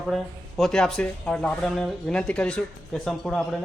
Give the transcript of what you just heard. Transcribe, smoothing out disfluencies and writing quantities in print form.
આપણે પોતે આપશે. એટલે આપણે એમને વિનંતી કરીશું કે સંપૂર્ણ આપણે.